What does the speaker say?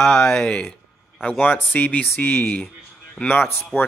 I want CBC, not Sports.